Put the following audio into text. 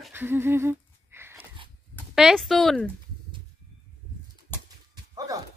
Bé sun.